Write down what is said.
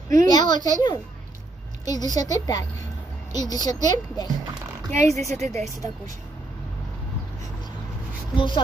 Я його оцінюю із 10 5. Із 10 10. Я із 10 10 також. Тому що.